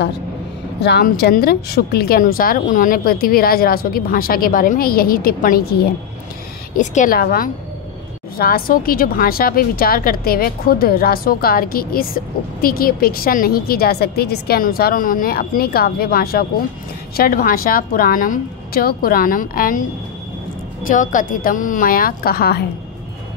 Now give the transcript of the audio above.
रामचंद्र शुक्ल के अनुसार उन्होंने पृथ्वीराज रासो की भाषा के बारे में यही टिप्पणी की है। इसके अलावा रासो की जो भाषा पे विचार करते हुए खुद रासोकार की इस उक्ति की अपेक्षा नहीं की जा सकती जिसके अनुसार उन्होंने अपनी काव्य भाषा को षड भाषा पुराणम च कुरानम एंड च कथितम मया कहा है।